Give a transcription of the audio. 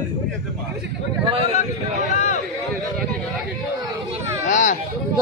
হ্যাঁ।